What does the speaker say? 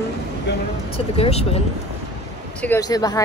To the Gershwin to go to behind.